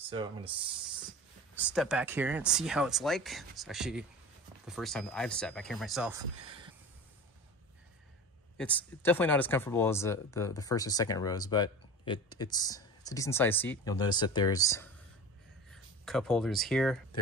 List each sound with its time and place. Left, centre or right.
0.1 s speech: centre
1.5 s speech: centre
8.5 s speech: centre